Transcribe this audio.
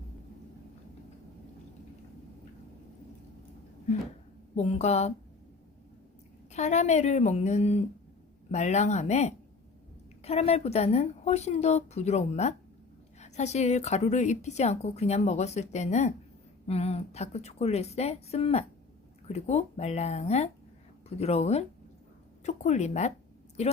뭔가 캐러멜을 먹는 말랑함에 캐러멜보다는 훨씬 더 부드러운 맛? 사실 가루를 입히지 않고 그냥 먹었을 때는 다크 초콜릿의 쓴맛, 그리고 말랑한 부드러운 초콜릿 맛, 이런.